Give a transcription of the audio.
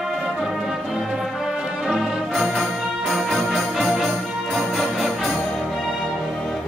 (no speech)